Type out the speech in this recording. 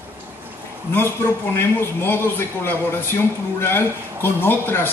Nos proponemos modos de colaboración plural con otras.